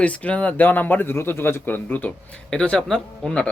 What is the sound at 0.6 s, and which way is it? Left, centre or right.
A man's voice, left.